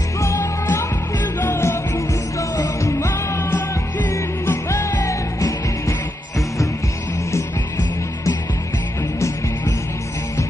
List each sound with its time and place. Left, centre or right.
0.2 s music: left
3.3 s music: left